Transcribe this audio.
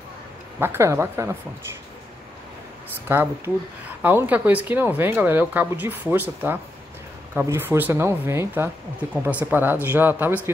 Bacana, bacana a fonte. Os cabos, tudo. A única coisa que não vem, galera, é o cabo de força, tá? O cabo de força não vem, tá? Vou ter que comprar separado. Já tava escrito.